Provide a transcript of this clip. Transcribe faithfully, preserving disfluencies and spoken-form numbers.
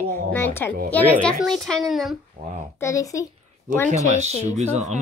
Nine, Oh my ten. God. Yeah, there's Really? definitely ten in them. Wow. Daddy, see? One, two, Look how much sugar's three, four, on. I'm